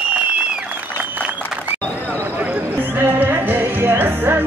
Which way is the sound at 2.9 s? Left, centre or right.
Right.